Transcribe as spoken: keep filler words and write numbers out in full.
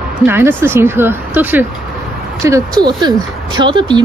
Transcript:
哪一个自行车都是这个坐凳调的比。